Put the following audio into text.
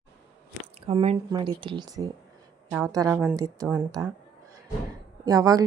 Comment ಮಾಡಿ ತಿಳಿಸಿ ಯಾವ ಥರ ಬಂದಿತ್ತು ಅಂತ. ಯಾವಾಗಲೂ.